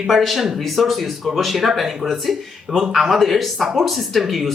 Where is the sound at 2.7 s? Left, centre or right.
Centre.